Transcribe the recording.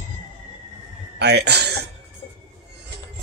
I.